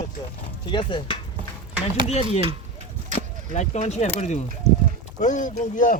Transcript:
ঠিক আছে, মেনশন দিয়ে দিয়েন, like comment share করে দিব। ওই।